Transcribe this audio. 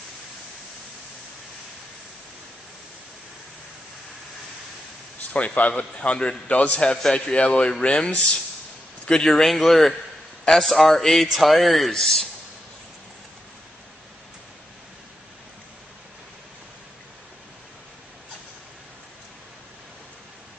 This 2500 does have factory alloy rims. Goodyear Wrangler SRA tires.